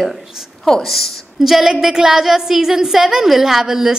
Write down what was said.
Hosts. Jhalak Dikhhla Jaa Season 7 will have a list